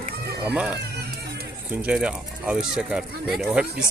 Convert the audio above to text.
Ama Tuncay da alışacak artık böyle. O hep bir